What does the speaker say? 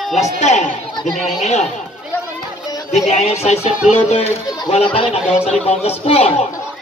Last 10. Biniyay ngayon. Biniyay sa isang floater. Wala pa rin. Nagawa sa rebound. Last 4.